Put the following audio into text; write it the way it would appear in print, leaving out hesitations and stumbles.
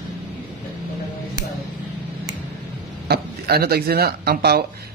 Ano tag sina ang power.